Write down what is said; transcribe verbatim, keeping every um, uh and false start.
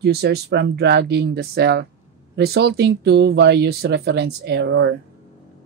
users from dragging the cell, resulting to various reference error.